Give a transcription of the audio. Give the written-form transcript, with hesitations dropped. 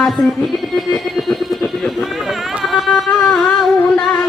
Undang.